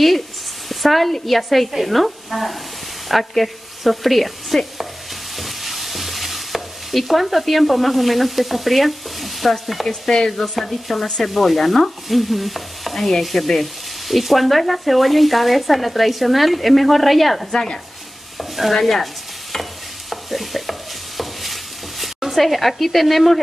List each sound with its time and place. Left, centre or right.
0.7 s stir: centre
3.1 s sizzle: centre
5.3 s stir: centre
9.8 s stir: centre
17.5 s stir: centre
18.4 s stir: centre
20.1 s stir: centre
22.0 s speech: centre